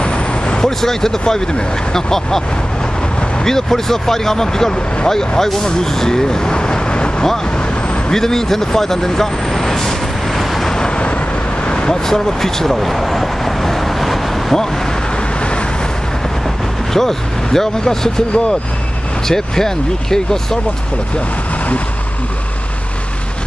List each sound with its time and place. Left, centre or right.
0.0 s vehicle: left
0.7 s speech: centre
3.4 s speech: centre
8.1 s vehicle: centre
11.6 s vehicle: left
12.1 s vehicle: centre
16.9 s speech: centre